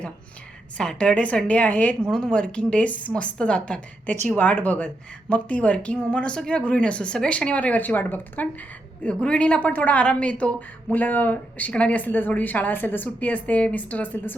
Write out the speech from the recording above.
Saturday Sunday आहेत म्हणून working days मस्त जातात त्याची वाट बघत. मग ती वर्किंग वुमन असो किंवा गृहिणी असो, सगळे शनिवार रविवारची वाट बघतात. कारण गृहिणीला पण थोडा आराम मिळतो. मुलं शिकणारी असेल तर थोडी शाळा असेल तर सुट्टी असते, मिस्टर असेल तर.